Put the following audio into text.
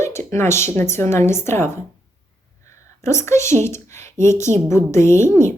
Наші національні страви? Розкажіть, які буденні